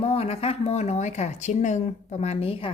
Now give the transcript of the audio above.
หม้อนะคะ หม้อน้อยค่ะ ชิ้นหนึ่งประมาณนี้ค่ะ